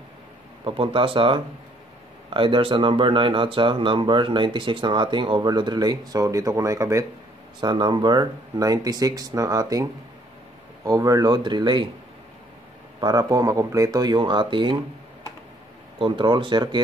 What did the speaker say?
Papunta sa either sa number 9 at sa number 96 ng ating overload relay. So dito ko na ikabit sa number 96 ng ating overload relay para po makumpleto yung ating control circuit.